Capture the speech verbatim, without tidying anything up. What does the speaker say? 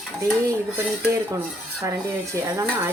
அப்படியே இது பண்ணிகிட்டே இருக்கணும் கரண்டியை வச்சு. அதான.